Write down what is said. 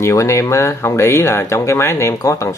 Nhiều anh em á, không để ý là trong cái máy anh em có tần.